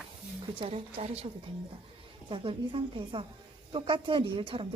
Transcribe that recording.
글자를 자르셔도 됩니다. 자, 그럼 이 상태에서 똑같은 리을처럼.